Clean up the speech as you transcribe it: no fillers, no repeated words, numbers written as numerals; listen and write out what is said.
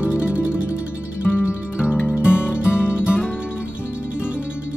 (no speech)